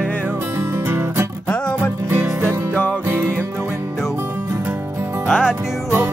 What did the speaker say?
How much is that doggy in the window? I do hope.